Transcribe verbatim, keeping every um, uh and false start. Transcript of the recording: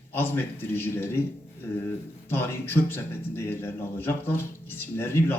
Azmettiricileri e, tarihin çöp sepetinde yerlerini alacaklar. İsimlerini bile.